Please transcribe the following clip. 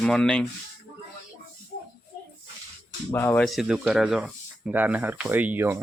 Morning. બા સીધું કરે જો, ગાને હરખો આવી ગયો.